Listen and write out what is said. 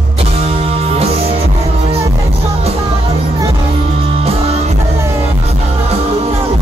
(no speech)